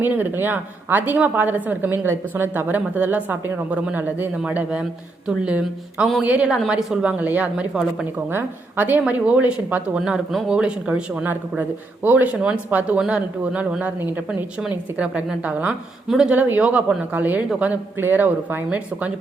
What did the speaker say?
மீனுங்க இருக்கு இல்லையா, அதிகமாக பாதரசம் இருக்க மீன்களை இப்போ சொன்னது தவிர மற்றதெல்லாம் சாப்பிட்டீங்கன்னா ரொம்ப ரொம்ப நல்லது. இந்த மடவை, துள்ளு, அவங்கவுங்க ஏரியாவில் அந்த மாதிரி சொல்லுவாங்க இல்லையா, அது மாதிரி ஃபாலோ பண்ணிக்கோங்க. அதே மாதிரி ஓவுலேஷன் பார்த்து ஒன்றா இருக்கணும், ஓவுலேஷன் கழிச்சு ஒன்றா இருக்கக்கூடாது. ஓவுலேஷன் ஒன்ஸ் பார்த்து ஒன்றா இருந்துட்டு ஒரு நாள் ஒன்றா இருந்தீங்கன்றப்ப நிச்சயமாக நீங்கள் சீக்கிரம் ப்ரெக்னென்ட் ஆகலாம். முடிஞ்ச அளவு யோகா பண்ணணும். காலைல எழுந்து உட்காந்து கிளியராக ஒரு 5 மினிட்ஸ் உட்காந்து.